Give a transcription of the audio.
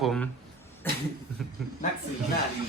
ผม นักสืบหน้าลิง